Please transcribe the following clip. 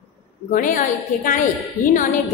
ઘણે ઠેકાણે હીન અને.